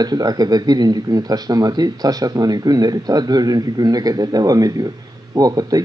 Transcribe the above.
Akabe birinci günü taşlamadı. Taş atmanın günleri ta dördüncü gününe kadar devam ediyor. Bu vakitte.